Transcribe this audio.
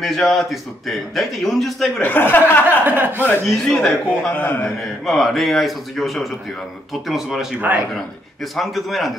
メジャーアーティストって大体40歳ぐらいから、まだ20代後半なんでね。まあまあ、恋愛卒業証書っていうとっても素晴らしいバラードなんで、で3曲目なんです。